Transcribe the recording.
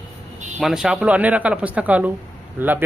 మన షాపులో అన్ని రకాల పుస్తకాలు లభ్యం.